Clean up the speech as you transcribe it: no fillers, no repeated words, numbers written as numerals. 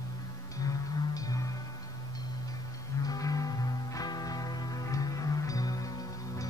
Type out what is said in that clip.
(no speech)